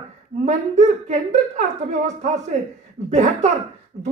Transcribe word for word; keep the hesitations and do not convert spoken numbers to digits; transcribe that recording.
मंदिर केंद्रित अर्थव्यवस्था से बेहतर।